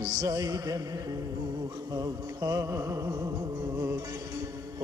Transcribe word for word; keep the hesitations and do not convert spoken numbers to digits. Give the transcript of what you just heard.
Zaydem bu halka.